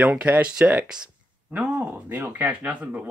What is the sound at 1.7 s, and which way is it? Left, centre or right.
Speech, right.